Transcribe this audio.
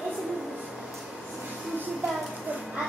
Ese me gusta.